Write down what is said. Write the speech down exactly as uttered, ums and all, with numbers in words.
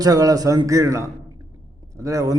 ಕೋಶಗಳ ಸಂಕೀರ್ಣ ಅಂದರೆ.